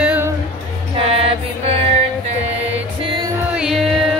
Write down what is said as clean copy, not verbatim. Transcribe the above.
Happy birthday to you.